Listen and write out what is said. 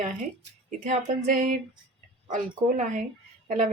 आहे. इथे आपण जे अल्कोहोल आहे त्याला.